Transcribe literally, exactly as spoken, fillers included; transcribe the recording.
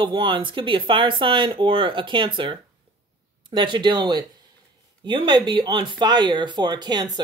Of Wands could be a fire sign or a Cancer that you're dealing with. You may be on fire for a Cancer.